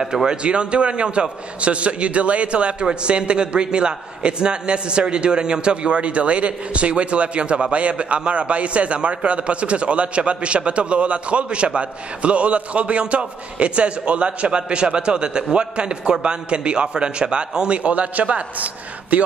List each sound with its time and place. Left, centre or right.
0.0 s a man's voice: centre; by 19.2 s right